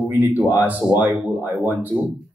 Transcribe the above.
We need to ask, why would I want to